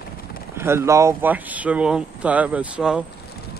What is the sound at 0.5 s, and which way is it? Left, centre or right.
Speech, centre.